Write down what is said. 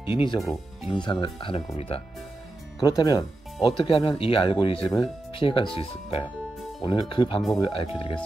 인위적으로 인상을 하는 겁니다. 그렇다면 어떻게 하면 이 알고리즘을 피해갈 수 있을까요? 오늘 그 방법을 알려드리겠습니다.